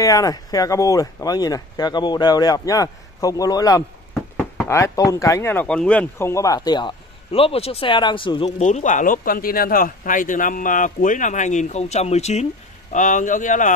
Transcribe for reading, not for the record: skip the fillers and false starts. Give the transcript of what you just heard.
Này, khe cabo này, các bác nhìn này, khe cabo đều đẹp nhá, không có lỗi lầm. Đấy, tôn cánh này là còn nguyên, không có bả tỉa. Lốp của chiếc xe đang sử dụng 4 quả lốp Continental thay từ năm cuối năm 2019. Nghĩa là.